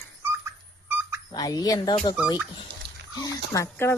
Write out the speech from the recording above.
വലിയ എന്തൊക്കെ കോയി മക്കളെ.